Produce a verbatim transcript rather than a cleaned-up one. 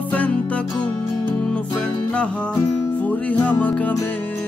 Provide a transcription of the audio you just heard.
ފެންތަކުން ނުފެންނަހާ ފުރިހަމަކަމޭ.